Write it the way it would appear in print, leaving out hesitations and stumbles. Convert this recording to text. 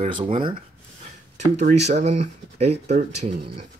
There's a winner. 237, 813.